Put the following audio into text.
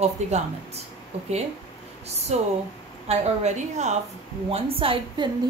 of the garment. Okay, so I already have one side pinned.